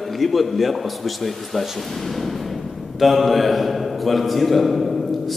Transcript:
Либо для посуточной сдачи. Данная квартира.